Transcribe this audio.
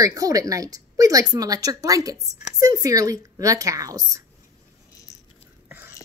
Cold at night. We'd like some electric blankets. Sincerely, the cows.